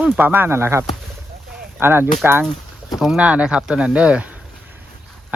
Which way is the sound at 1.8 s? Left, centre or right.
Right.